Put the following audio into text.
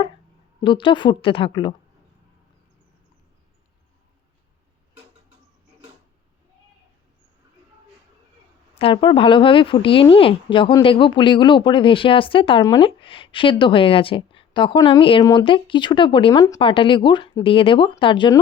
দুধটা ফুটতে থাকলো। তারপর ভালোভাবে ফুটিয়ে নিয়ে যখন দেখব পুলিগুলো উপরে ভেসে আসছে, তার মানে সেদ্ধ হয়ে গেছে, তখন আমি এর মধ্যে কিছুটা পরিমাণ পাটালি গুড় দিয়ে দেব। তার জন্য।